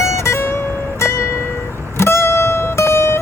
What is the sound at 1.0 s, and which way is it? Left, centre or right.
Zither, left.